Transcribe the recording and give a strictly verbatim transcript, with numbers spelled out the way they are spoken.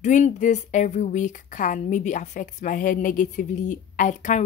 Doing this every week can maybe affect my hair negatively. I can't.